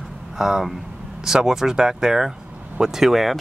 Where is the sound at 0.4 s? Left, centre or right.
Centre.